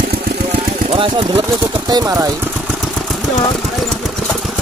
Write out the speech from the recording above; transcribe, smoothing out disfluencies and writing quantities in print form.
Ora iso ndelepne sukete marai. Iya, marai.